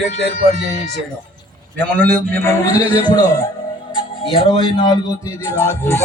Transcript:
డేట్లు ఏర్పాటు చేసేసాడు. మిమ్మల్ని వదిలేది ఎప్పుడు? 24వ తేదీ రాత్రి.